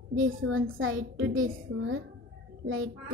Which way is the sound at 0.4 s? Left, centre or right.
Right.